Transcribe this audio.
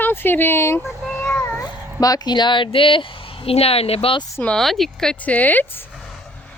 Aferin. Bak ileride, ilerle, basma. Dikkat et.